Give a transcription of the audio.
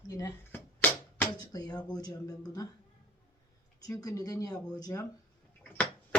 Yine azıcık da yağ koyacağım ben buna. Çünkü neden yağ koyacağım?